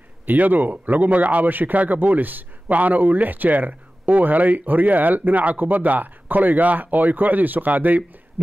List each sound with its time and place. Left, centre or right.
0.3 s speech: right